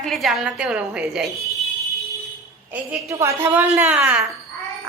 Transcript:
জানলাতে ওরম হয়ে যায়। এই যে একটু কথা বল না।